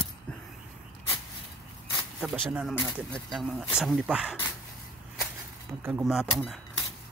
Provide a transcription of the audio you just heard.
Tabasan na naman natin ulit ng mga isang lipa pagka gumapang na.